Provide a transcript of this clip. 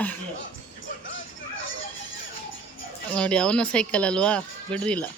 ನೋಡಿ, ಅವನ ಸೈಕಲ್ ಅಲ್ವಾ, ಬಿಡುದಿಲ್ಲ.